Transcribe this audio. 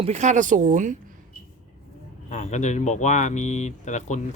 พิฆาตอสูร ก็จะบอกว่ามีแต่ละคน